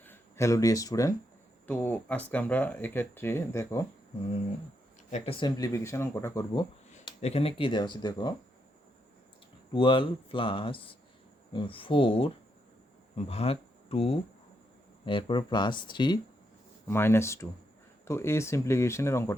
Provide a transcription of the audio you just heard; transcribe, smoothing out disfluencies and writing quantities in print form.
Hello dear student, তো আজকে আমরা এক্ষেত্রে দেখো একটা সিম্পলিফিকেশান অঙ্কটা করব। এখানে কি দেওয়া আছে দেখো, 12 প্লাস 4 ভাগ 2, এরপরে +3 -2। তো এই সিম্পলিফিকেশনের অঙ্কটা।